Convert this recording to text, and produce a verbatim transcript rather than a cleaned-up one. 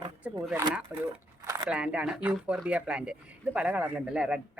നിറച്ച് പൂ തരുന്ന ഒരു പ്ലാന്റ് ആണ് യൂഫോർബിയ പ്ലാന്റ്. ഇത് പല കളറിലുണ്ടല്ലേ, റെഡ്.